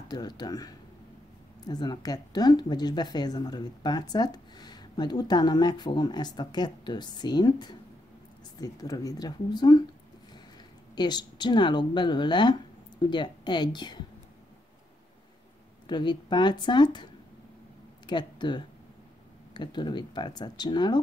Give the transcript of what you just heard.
Átöltöm ezen a kettőn, vagyis befejezem a rövid pálcát, majd utána megfogom ezt a kettő színt, ezt itt rövidre húzom, és csinálok belőle ugye egy rövid pálcát, kettő rövid pálcát csinálok.